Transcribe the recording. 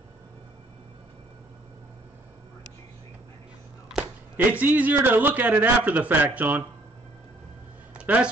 It's easier to look at it after the fact, John. That's